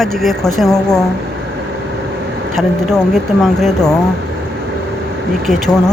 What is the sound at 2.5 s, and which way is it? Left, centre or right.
Speech, centre.